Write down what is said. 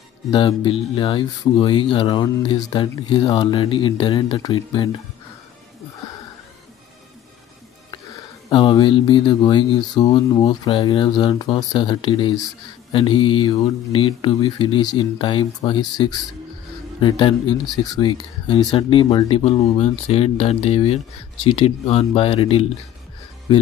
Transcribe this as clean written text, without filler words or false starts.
The belief going around is that he's already entered the treatment. Will be the going soon. Most programs run for 30 days, and he would need to be finished in time for his sixth return in 6 weeks. Recently, multiple women said that they were cheated on by Riddle.